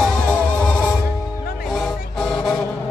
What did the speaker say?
No me dice.